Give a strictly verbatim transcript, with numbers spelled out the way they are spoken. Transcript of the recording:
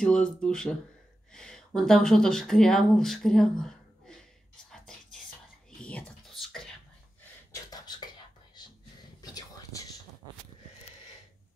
С душа. Он там что-то шкрябал, шкрябал. Смотрите, смотрите. И этот тут шкрябает. Что там шкрябаешь? Пить хочешь?